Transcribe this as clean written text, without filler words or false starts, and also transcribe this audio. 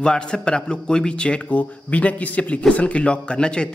WhatsApp पर आप लोग कोई भी चैट को बिना किसी एप्लीकेशन के लॉक करना चाहते।